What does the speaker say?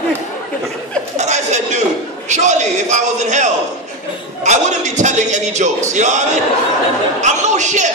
And I said, dude, surely if I was in hell, I wouldn't be telling any jokes, you know what I mean? I'm no chef.